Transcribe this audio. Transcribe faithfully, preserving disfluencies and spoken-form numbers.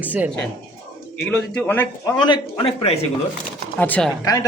দেখছেন? এগুলো যদি অনেক অনেক অনেক প্রাইস এগুলো। আচ্ছা। কানেরটা।